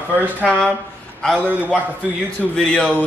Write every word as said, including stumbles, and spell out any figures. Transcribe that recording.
First time, I literally watched a few YouTube videos.